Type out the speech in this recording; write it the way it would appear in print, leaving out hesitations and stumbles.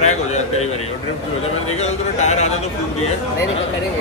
Drag हो जाए तेरी बारी और ड्रिफ्ट भी हो जाए। मैंने देखा कल तेरा टायर आधा तो फूक दिया। नहीं, करेंगे।